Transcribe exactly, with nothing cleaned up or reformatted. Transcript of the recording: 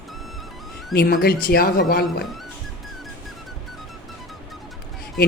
நீ மகிழ்ச்சியாக வாழ்வாய். என்.